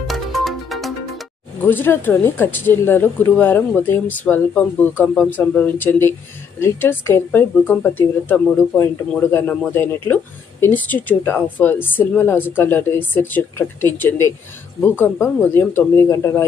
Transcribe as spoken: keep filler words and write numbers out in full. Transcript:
గుజరాత్లోని కచ్ జిల్లాలో గురువారం ఉదయం స్వల్ప భూకంపం సంభవించింది. రిక్టర్ స్కేల్పై భూకంప తీవ్రత మూడు పాయింట్ మూడుగా నమోదైనట్లు institute of seismological research ప్రకటించింది. భూకంపం ఉదయం తొమ్మిది గంటల.